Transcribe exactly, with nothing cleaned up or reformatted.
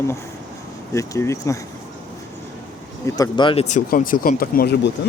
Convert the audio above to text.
Які вікна і так далі. Цілком, цілком так може бути.